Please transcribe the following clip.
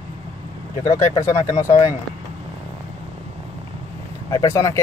Yo creo que hay personas que no saben. Hay personas que